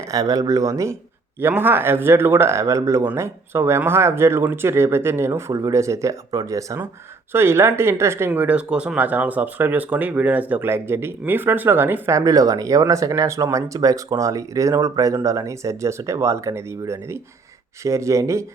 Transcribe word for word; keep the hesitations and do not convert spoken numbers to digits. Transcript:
అవైలబుల్గా ఉంది. యమహా ఎఫ్జెడ్లు కూడా అవైలబుల్గా ఉన్నాయి. సో యమహా ఎఫ్జెడ్ల గురించి రేపైతే నేను ఫుల్ వీడియోస్ అయితే అప్లోడ్ చేస్తాను. సో ఇలాంటి ఇంట్రెస్టింగ్ వీడియోస్ కోసం నా ఛానల్ సబ్స్క్రైబ్ చేసుకోండి. వీడియో నచ్చితే ఒక లైక్ చేయండి. మీ ఫ్రెండ్స్లో కానీ ఫ్యామిలీలో కానీ ఎవరైనా సెకండ్ హ్యాండ్స్లో మంచి బైక్స్ కొనాలి, రీజనబుల్ ప్రైస్ ఉండాలని సెర్చ్ చేస్తుంటే వాళ్ళకి అనేది ఈ వీడియో అనేది షేర్ చేయండి.